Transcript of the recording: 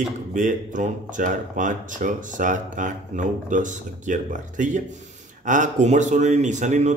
1, 2, 3, 4, 5, 6, 7, 8, 9, 10, 11, 12 થઈ ગયા. આ કોમળ સ્વરોની નિશાની.